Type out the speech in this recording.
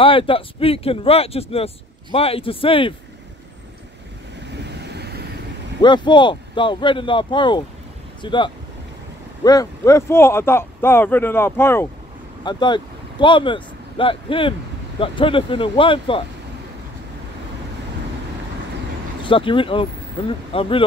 I that speak in righteousness, mighty to save. Wherefore thou red in thy apparel? See that? Wherefore art thou red in thy apparel, and thy garments like him that treadeth in the wine fat? So I can read, I'm reading.